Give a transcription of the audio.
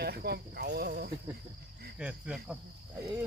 ความเก่าครับผม เกิดเสือกก็ ไอ้